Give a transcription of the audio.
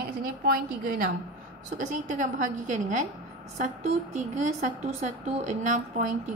Kat sini 0.36. So kat sini kita akan bahagikan dengan 13116.36.